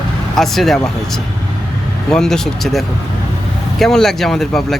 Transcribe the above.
আশ্রয় দেওয়া হয়েছে। গন্ধ শুকছে, দেখো কেমন লাগছে আমাদের বাবলা।